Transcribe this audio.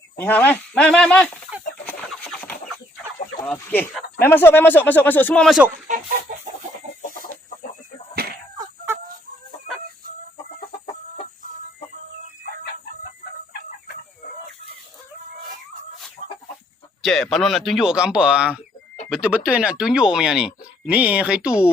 Ni ha, mai. Mai, mai, mai. Okey. Mai masuk, mai masuk, masuk, masuk. Semua masuk. Cik, Pak Long nak tunjuk kat hampa ah. Betul-betul nak tunjuk punya ni. Ni hari tu.